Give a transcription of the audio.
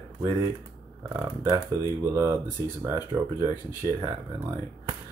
With it. Definitely would love to see some astral projection shit happen. Like,